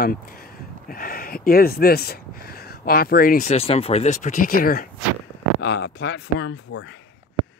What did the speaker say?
Is this operating system for this particular platform for